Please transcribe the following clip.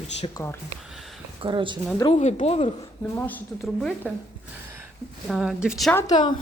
Шикарно. Коротше, на другий поверх нема що тут робити. Дівчата.